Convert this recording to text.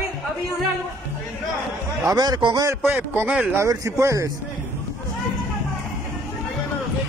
A ver, con él, pues, con él, a ver si puedes.